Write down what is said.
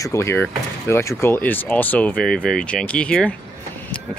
Here, the electrical is also very, very janky here.